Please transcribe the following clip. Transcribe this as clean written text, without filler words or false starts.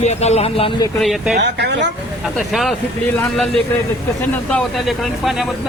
आता लहान लहान लेकरं येत आहेत. आता शाळा सुटली, लहान लहान लेकरं येत आहेत, कसं न जावं त्या लेकरांनी पाण्यामधनं?